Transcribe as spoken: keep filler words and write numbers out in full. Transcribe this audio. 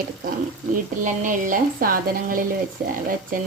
എടുക്കാം. വീട്ടിൽ തന്നെ ഉള്ള സാധനങ്ങളിൽ വെച്ച് വെച്ച്.